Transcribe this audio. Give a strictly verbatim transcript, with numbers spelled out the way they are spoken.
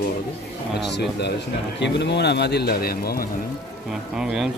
Bor edi. Цвет lari shunaqa. Keyin buni mana modellari ham bor, mana. Ha, bu ham.